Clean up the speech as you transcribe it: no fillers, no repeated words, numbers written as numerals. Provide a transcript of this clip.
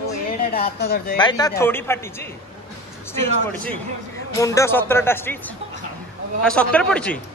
ଭାଇ, ତା ଥୋଡ଼ି ଫାଟିଛି, ଷ୍ଟିଚ୍ ପଡ଼ିଛି, ମୁଣ୍ଡ 17ଟା ଷ୍ଟିଚ୍। ଆଉ 17 ପଡ଼ିଛି।